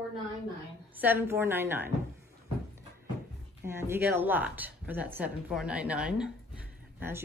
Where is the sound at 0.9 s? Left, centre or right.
Centre.